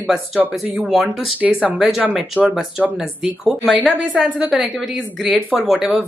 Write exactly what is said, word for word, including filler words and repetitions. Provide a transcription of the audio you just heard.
Bus stop है, so you want to stay somewhere जहाँ metro और बस स्टॉप नजदीक हो। मरीना बे सैंड्स से तो connectivity is great for whatever.